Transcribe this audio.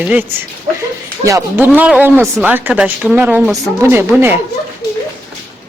Evet. Ya bunlar olmasın arkadaş, bunlar olmasın. Bu ne, bu ne?